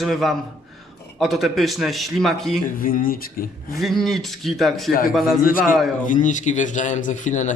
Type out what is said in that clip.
Wam oto te pyszne ślimaki. Winniczki. Winniczki, tak się chyba nazywają. Winniczki wjeżdżają za chwilę na